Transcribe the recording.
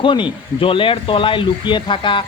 তখনই জলের তলায় লুকিয়ে থাকা।